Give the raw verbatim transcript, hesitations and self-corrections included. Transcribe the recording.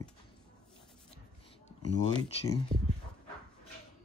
Noite.